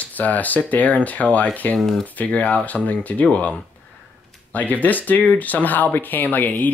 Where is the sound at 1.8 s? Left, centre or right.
Centre.